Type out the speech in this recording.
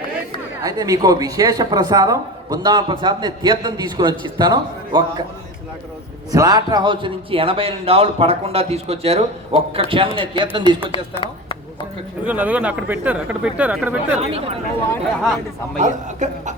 అయితే మీకు విశేష ప్రసాదం, బృందావన ప్రసాదం నేను తీర్థం తీసుకుని వచ్చి ఇస్తాను. ఒక్క స్లాటర్ హౌస్ నుంచి 82 ఆవులు పడకుండా తీసుకొచ్చారు. ఒక్క క్షణం నేను తీర్థం తీసుకొచ్చేస్తాను. ఒక్క క్షణం. అదిగోండి, అదిగోండి, అక్కడ పెట్టారు, అక్కడ పెట్టారు, అక్కడ పెట్టారు. అమ్మయ్య.